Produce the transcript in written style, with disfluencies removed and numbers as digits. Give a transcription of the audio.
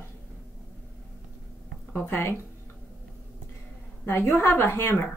Okay. Now you have a hammer.